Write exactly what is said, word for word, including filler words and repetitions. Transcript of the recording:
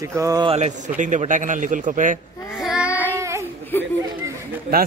को आले शूटिंग दे बटा कना लिकुल को पे। डांस।